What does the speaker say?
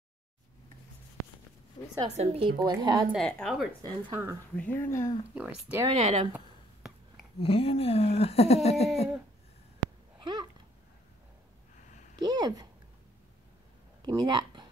We saw some people with hats at Albertsons, huh? We're here now. You were staring at them. Here now. Hat. Give. Give me that.